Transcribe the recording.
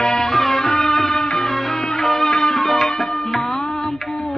മാമ്പൂ.